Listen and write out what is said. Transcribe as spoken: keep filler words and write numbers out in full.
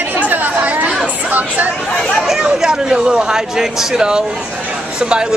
Into hijinks offset? Yeah, we got into a little hijinks, you know. Somebody was.